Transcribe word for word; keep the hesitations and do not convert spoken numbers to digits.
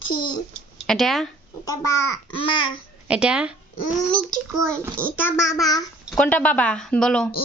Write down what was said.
এটা? এটা বা মা। এটা? মিটি কই? এটা বাবা। কোনটা বাবা বলো?